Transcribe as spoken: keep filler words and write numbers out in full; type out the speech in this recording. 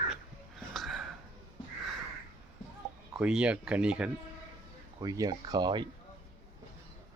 கொய்யாக்கனிகள், கொய்யாக்காய்.